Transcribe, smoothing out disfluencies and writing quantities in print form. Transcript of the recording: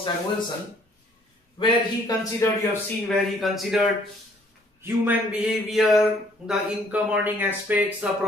Samuelson, where he considered, you have seen where he considered human behavior, the income earning aspects, the